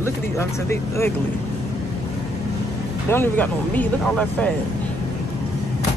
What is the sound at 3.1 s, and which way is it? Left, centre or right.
Speech, centre.